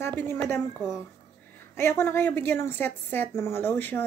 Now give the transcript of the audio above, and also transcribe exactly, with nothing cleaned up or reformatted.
Sabi ni madam ko, ay ako na kayo bigyan ng set-set ng mga lotion.